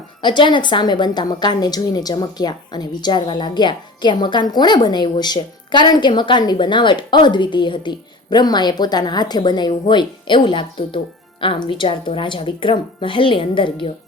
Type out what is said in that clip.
અચાનક સામે બનતા મકાનને જોઈને ચમક્યા અને વિચારવા લાગ્યા કે આ મકાન કોણે બનાવ્યું હશે, કારણ કે મકાનની બનાવટ અદ્વિતીય હતી. બ્રહ્માએ પોતાના હાથે બનાવ્યું હોય એવું લાગતું હતું. આમ વિચારતો રાજા વિક્રમ મહેલની અંદર ગયો.